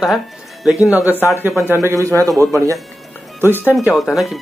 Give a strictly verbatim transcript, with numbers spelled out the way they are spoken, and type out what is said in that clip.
है, लेकिन अगर साठ के पंचानवे के बीच में है तो बहुत बढ़िया। तो इस टाइम क्या होता है ना कि।